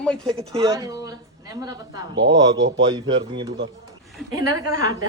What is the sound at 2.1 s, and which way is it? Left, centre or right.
Speech, right.